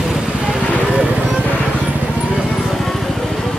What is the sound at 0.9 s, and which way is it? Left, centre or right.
Music, right.